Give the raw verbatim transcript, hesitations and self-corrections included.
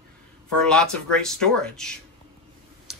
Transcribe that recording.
for lots of great storage.